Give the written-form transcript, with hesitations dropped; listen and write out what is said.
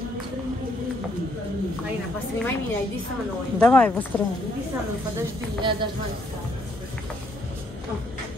Марина, поснимай меня, иди со мной. Давай, быстрее. Иди со мной, подожди, я должна искать.